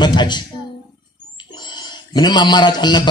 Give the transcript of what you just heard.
መጣች። ምንም አማራጭ አልነበረም።